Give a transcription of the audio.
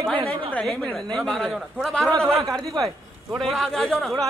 नहीं मिल रहा है, नहीं मिल रहा है, नहीं मिल रहा है। थोड़ा बाहर आओ कार्तिक भाई, थोड़ा आगे आ जाओ ना। थोड़ा।